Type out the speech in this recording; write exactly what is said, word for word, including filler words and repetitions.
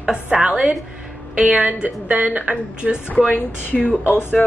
A salad, and then I'm just going to also